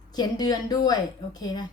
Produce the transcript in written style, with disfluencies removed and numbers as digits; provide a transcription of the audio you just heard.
เขียนเดือนด้วย โอเคนะ